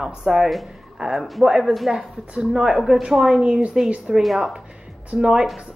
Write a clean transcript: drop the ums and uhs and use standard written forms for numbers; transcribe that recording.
So whatever's left for tonight, I'm going to try and use these three up tonight.